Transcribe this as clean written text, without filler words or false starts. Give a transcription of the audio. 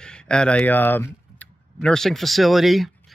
at a nursing facility.